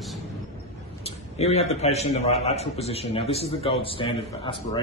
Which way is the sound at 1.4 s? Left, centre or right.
Left.